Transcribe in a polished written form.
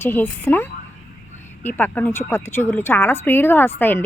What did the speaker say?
చేసేసిన ఈ పక్క నుంచి కొత్త చిగుర్లు చాలా స్పీడ్గా వస్తాయండి.